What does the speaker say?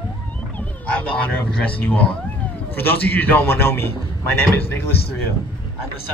I have the honor of addressing you all. For those of you who don't know me, my name is Nicholas Trujillo. I'm the son